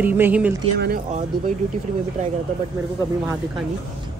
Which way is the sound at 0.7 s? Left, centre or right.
Right.